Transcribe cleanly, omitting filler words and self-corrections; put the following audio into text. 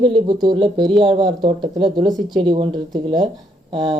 ஸ்ரீவில்லிபுத்தூரில் பெரியாழ்வார் தோட்டத்தில் துளசி செடி ஒன்றுத்துக்குள்ள.